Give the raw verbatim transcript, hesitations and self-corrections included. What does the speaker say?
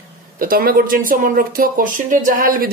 ତ ତମେ ଗୋଟେ ଜିନିଷ ମନେ ରଖିଥିବ, କୋଶ୍ଚିନ୍ ରେ ଯାହା ହେଲେ ବି।